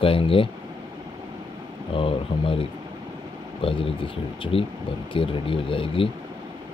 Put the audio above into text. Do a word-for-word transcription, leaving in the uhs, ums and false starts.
पकाएंगे और हमारी बाजरे की खिचड़ी बनके रेडी हो जाएगी।